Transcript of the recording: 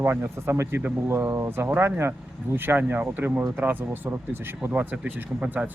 Це саме ті, де було загорання, влучання, отримують разово 40 тисяч і по 20 тисяч компенсацію.